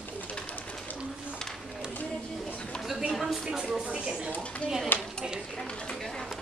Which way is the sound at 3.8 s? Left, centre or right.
Right.